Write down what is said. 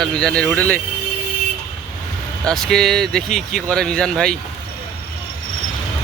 মিজানের হোটেলে। আজকে দেখি কি করে মিজান ভাই।